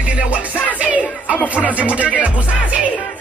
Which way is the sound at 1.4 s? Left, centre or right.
Left.